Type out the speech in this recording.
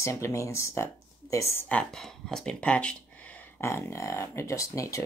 Simply means that this app has been patched, and you just need to